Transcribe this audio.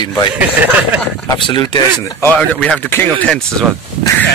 By absolute destiny. Oh, we have the king of tents as well.